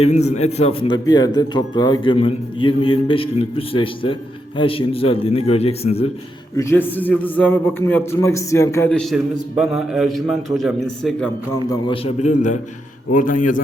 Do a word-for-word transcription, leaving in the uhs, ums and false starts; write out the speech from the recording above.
Evinizin etrafında bir yerde toprağa gömün. yirmi yirmi beş günlük bir süreçte her şeyin düzeldiğini göreceksinizdir. Ücretsiz yıldızname bakımı yaptırmak isteyen kardeşlerimiz bana Ercüment Hocam Instagram kanalından ulaşabilirler. Oradan yazan